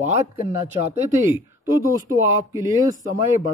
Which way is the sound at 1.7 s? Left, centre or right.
Centre.